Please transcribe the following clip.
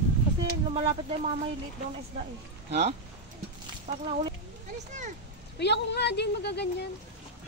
Kasi lumalapit na yung mga maliliit daw na isda eh. Ha? Pag nahuli. Alis na. Uy, ako nga din magaganyan.